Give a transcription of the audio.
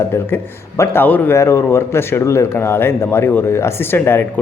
இருக்குது. பட் அவர் வேறு ஒரு ஒர்க்கில் ஷெடியூலில் இருக்கனால இந்த மாதிரி ஒரு அசிஸ்டன்ட் டைரக்டர்.